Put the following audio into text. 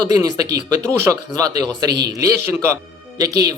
Один із таких петрушок, звати його Сергій Лещенко, який в